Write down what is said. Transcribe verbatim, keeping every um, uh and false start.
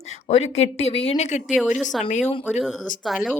ഒരു കിട്ടിയ വീണ് കിട്ടിയ ഒരു സമയവും ഒരു സ്ഥലവും.